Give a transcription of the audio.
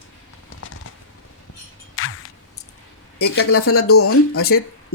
एका ग्लासाला 2 असे.